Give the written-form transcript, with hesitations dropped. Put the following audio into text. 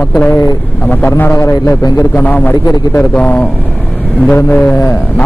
மக்களே, நம்ம கர்நாடகா ரயிலில் இப்போ எங்கே இருக்கோம்னா மடிக்கேரி கிட்டே இருக்கோம். இங்கேருந்து